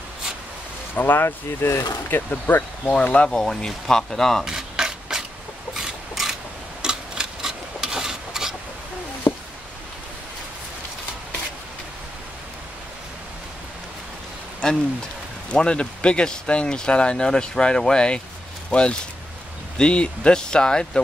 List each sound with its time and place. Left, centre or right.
0.9 s speech: left
1.2 s speech: left
2.3 s speech: left
3.3 s speech: centre
4.5 s a sound: centre
15.5 s speech: centre